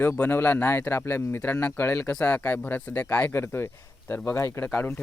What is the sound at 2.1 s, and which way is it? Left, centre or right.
Speech, centre.